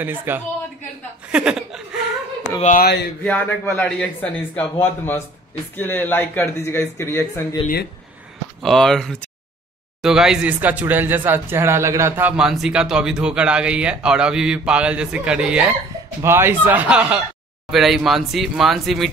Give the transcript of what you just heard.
इसका बहुत गंदा भाई, भयानक वाला रिएक्शन इसका, बहुत मस्त। इसके लिए लाइक कर दीजिएगा इसके रिएक्शन के लिए। और तो गाइज इसका चुड़ैल जैसा चेहरा लग रहा था मानसी का, तो अभी धोकर आ गई है और अभी भी पागल जैसे कर रही है भाई साहब। रही मानसी, मानसी।